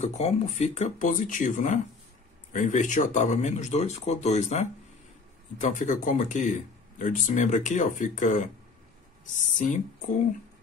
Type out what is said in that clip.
Como fica positivo, né? Eu inverti, ó, tava menos 2, ficou 2, né? Então fica como aqui? Eu desmembro aqui, ó, fica 5.